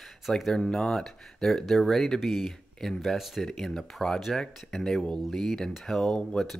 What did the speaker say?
It's like they're not, they're ready to be invested in the project, and they will lead and tell what to